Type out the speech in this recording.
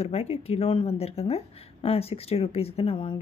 ரூபாய்க்கு கிலோன்னு வந்திருக்குங்க. 60 ருபீஸ்க்கு நான் வாங்கி.